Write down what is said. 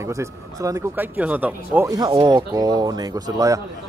Niinku siis sellainen niinku kaikki on sellainen, että ihan ok niinku sillä ja.